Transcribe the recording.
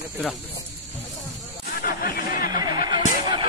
Sudah.